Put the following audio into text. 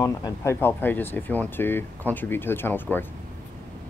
And PayPal pages if you want to contribute to the channel's growth.